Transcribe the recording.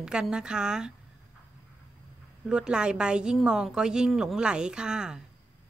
กันนะคะ ลวดลายใบยิ่งมองก็ยิ่งหลงไหลค่ะ